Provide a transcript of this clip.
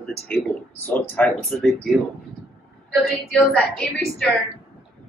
The table. So uptight, what's the big deal? The big deal is that Avery Stern.